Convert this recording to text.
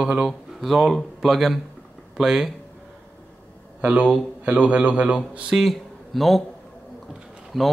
Hello. This is all plug and play. Hello, hello, hello, hello. See, no